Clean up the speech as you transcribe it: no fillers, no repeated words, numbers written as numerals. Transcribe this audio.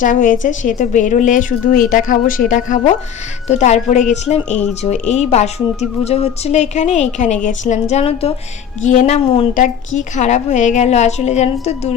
হয়েছে, সে তো বেরোলে শুধু এটা খাবো সেটা খাবো। তো তারপরে গেছিলাম এই যে এই বাসন্তী পুজো হচ্ছিলো এখানে, এইখানে গেছিলাম। জানো তো গিয়ে না মনটা কি খারাপ হয়ে গেল আসলে, জানো তো।